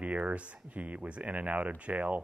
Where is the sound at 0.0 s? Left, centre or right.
Right.